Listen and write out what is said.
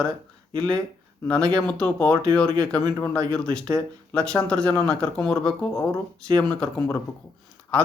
ಇಲ್ಲಿ ನನಗೆ ಮತ್ತು ಪವರ್ ಟಿವಿ ಅವರಿಗೆ ಕಮಿಟ್ಮೆಂಟ್ ಆಗಿರೋದು ಇಷ್ಟೇ, ಲಕ್ಷಾಂತರ ಜನನ ಕರ್ಕೊಂಬರ್ಬೇಕು, ಅವರು ಸಿಎಮ್ನ ಕರ್ಕೊಂಬರ್ಬೇಕು.